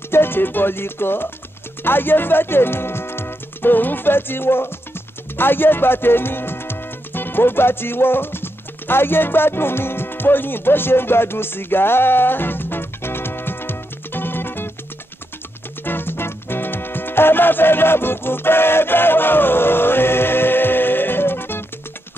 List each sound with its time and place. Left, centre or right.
0.1 s speech: left
5.3 s music: left
15.8 s music: left